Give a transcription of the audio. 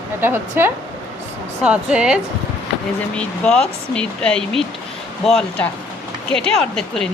এটা হচ্ছে সসেজ, এই যে মিট বক্স, এই মিট বলটা কেটে অর্ধেক করে।